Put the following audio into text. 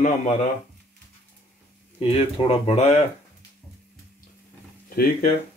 हमारा ये थोड़ा बड़ा है, ठीक है।